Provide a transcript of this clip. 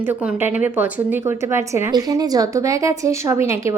কিন্তু কোনটা নেবে পছন্দই করতে পারছে না। এখানে যত ব্যাগ আছে সবই নাকি।